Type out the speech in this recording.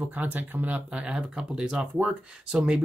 content coming up. I have a couple days off work, so maybe